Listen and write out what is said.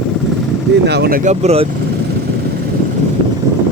Hindi na ako nag-abroad.